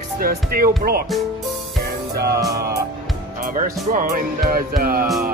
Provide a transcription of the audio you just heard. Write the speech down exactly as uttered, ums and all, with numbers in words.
The steel block and uh, uh, very strong and uh, the.